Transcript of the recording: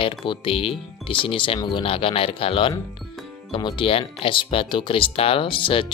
Air putih, di sini saya menggunakan air galon, kemudian es batu kristal.